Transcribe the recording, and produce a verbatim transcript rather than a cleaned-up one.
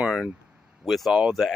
With all the